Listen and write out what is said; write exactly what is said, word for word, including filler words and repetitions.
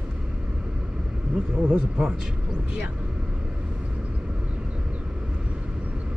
Look, oh, there's a bunch. Holy Yeah.